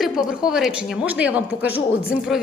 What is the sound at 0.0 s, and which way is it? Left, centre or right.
A woman's voice, centre.